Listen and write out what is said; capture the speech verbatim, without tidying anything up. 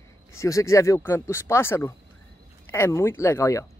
Se você quiser ver o canto dos pássaros, é muito legal aí, ó.